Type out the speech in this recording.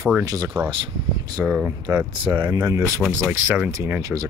4 inches across. So that's, and then this one's like 17 inches.